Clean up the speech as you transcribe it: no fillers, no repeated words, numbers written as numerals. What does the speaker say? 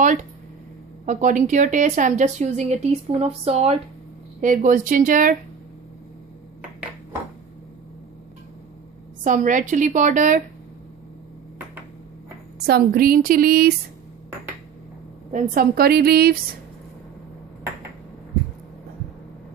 According to your taste, I'm just using a teaspoon of salt. Here goes ginger, some red chili powder, some green chilies, then some curry leaves.